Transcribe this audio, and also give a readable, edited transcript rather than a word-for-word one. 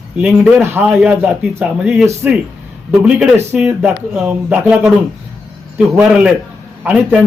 लिंगडेर हा या जातीचा म्हणजे SC, duplicate SC दाखला काढून ते उभारले आहेत आणि.